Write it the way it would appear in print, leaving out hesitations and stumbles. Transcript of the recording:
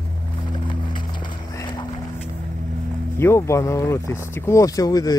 Ёбана в рот, и стекло все выдали.